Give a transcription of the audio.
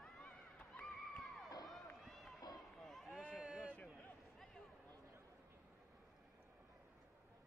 Još jedan, još jedan.